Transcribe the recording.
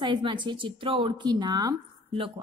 એક્સરસાઇઝમાં છે ચિત્ર ઓળખી નામ લખો.